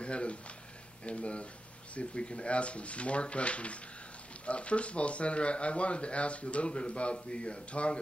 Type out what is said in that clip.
Ahead and see if we can ask him some more questions. First of all, Senator, I wanted to ask you a little bit about the Tonga.